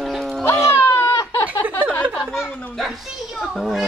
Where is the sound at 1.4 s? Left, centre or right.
Left.